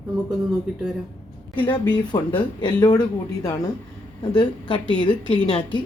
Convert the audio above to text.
നമുക്കൊന്ന് നോക്കിയിട്ട് വരാം. കിലോ ബീഫുണ്ട്, എല്ലോട് കൂടിയതാണ്. അത് കട്ട് ചെയ്ത് ക്ലീനാക്കി.